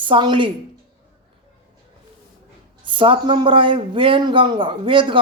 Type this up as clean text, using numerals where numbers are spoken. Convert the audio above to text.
Sangli. 7 number आहे वेदगंगा.